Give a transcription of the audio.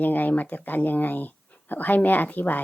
ยังไงมาจัดการยังไง ให้แม่อธิบาย